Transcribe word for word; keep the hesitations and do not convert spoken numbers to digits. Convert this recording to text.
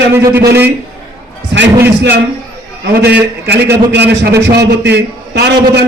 আমি যদি বলি সাইফুল ইসলাম, আমাদের কালিকাপুর ক্লাবের সাবেক সভাপতি, তার অবদান।